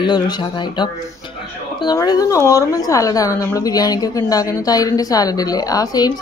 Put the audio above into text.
ഉഷാറായിട്ടോ. അപ്പോൾ നമ്മളിത് നോർമൽ സാലഡാണ്, നമ്മൾ ബിരിയാണിക്കൊക്കെ ഉണ്ടാക്കുന്ന തൈരിന്റെ സാലഡില്ലേ, ആ സെയിം.